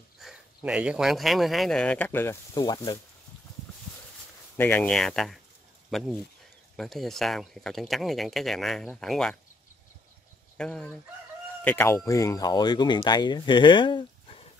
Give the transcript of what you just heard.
Này chắc khoảng tháng nữa hái là cắt được rồi, thu hoạch được. Đây gần nhà ta. Mình thấy xa xa thì cầu trắng trắng trắng cái trà na đó thẳng qua. Cái cầu huyền thoại của miền Tây đó.